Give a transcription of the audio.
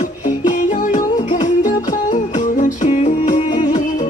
也要勇敢地跨过去。